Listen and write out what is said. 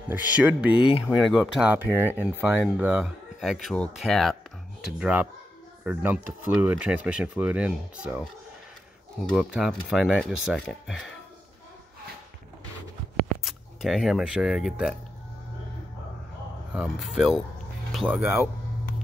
There should be, we're gonna go up top here and find the actual cap to drop or dump the fluid, transmission fluid in. So we'll go up top and find that in just a second. Okay, here I'm gonna show you how to get that fill plug out.